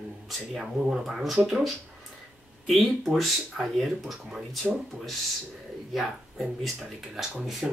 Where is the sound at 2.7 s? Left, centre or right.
Centre.